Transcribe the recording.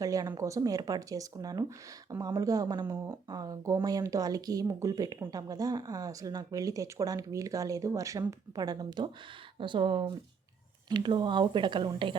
కళ్యాణం కోసం ఏర్పాటు చేసుకున్నాను. మామూలుగా మనము గోమయంతో అలికి ముగ్గులు పెట్టుకుంటాం కదా, అసలు నాకు వెళ్ళి తెచ్చుకోవడానికి వీలు కాలేదు వర్షం పడడంతో. సో ఇంట్లో ఆవు పిడకలు ఉంటాయి.